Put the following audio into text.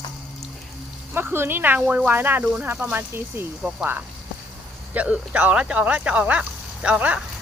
เมื่อคืนนี้นางโวยวายน่าดูนะคะ ประมาณตี 4กว่าๆจะออกแล้วจะออกแล้วจะออกแล้วจะออกแล้ว